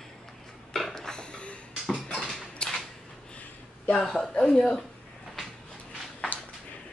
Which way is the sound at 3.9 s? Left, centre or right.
Centre.